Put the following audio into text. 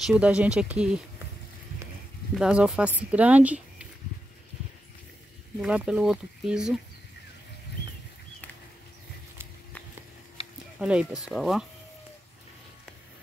Tio da gente aqui das alface grande. Vou lá pelo outro piso. Olha aí, pessoal, ó.